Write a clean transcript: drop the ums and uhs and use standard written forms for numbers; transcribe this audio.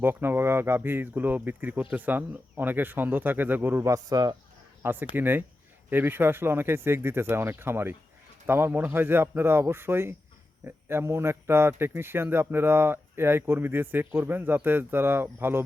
বকনা বা গাভীগুলো বিক্রি করতে চান, অনেকের সন্দেহ থাকে যে গরুর বাচ্চা আছে কি নেই, এ বিষয়ে আসলে অনেকেই চেক দিতে চায় অনেক খামারি। তা আমার মনে হয় যে আপনারা অবশ্যই এমন একটা টেকনিশিয়ান দিয়ে আপনারা এআই কর্মী দিয়ে চেক করবেন, যাতে তারা ভালো।